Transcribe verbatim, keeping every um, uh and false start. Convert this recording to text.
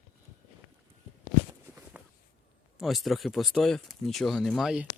Ось трохи постояв, нічого немає.